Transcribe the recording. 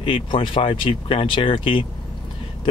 8.5 Jeep Grand Cherokee.